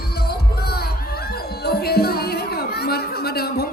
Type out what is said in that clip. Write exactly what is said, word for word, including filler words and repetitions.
ลุกเลย โอเคตอนนี้ให้กับมามาดามพร้อม